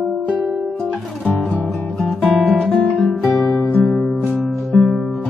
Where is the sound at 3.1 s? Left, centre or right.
Centre.